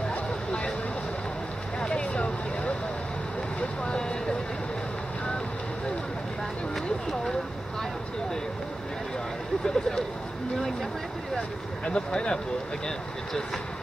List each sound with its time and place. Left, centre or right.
0.1 s vehicle: left
1.8 s vehicle: left
3.8 s vehicle: left
6.7 s a sound: centre
9.7 s a sound: centre
11.8 s speech: left